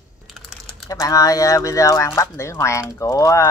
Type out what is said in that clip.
Các bạn ơi, video ăn bắp nữ hoàng của.